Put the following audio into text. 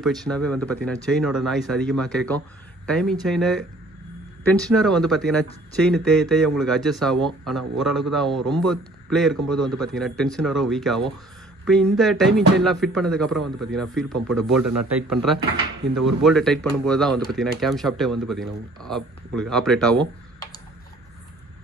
போயிடுச்சுனாவே வந்து பார்த்தீங்கன்னா செயினோட நாய்ஸ் அதிகமாக கேட்கும். டைமிங் செயினை டென்ஷனரும் வந்து பார்த்தீங்கன்னா செயின் தேய தேய உங்களுக்கு அட்ஜஸ்ட் ஆகும். ஆனால் ஓரளவுக்கு தான் ஆகும். ரொம்ப ப்ளே இருக்கும்போது வந்து பார்த்தீங்கன்னா டென்ஷனரும் வீக் ஆகும். இப்போ இந்த டைமிங் செயின்லாம் ஃபிட் பண்ணதுக்கப்புறம் வந்து பார்த்தீங்கன்னா ஃபியூல் பம்போட போல்ட்டை நான் டைட் பண்ணுறேன். இந்த ஒரு போல்ட்டை டைட் பண்ணும்போது தான் வந்து பார்த்தீங்கன்னா கேம் ஷாஃப்ட்டே வந்து பார்த்தீங்கன்னா உங்களுக்கு ஆப்ரேட் ஆகும்.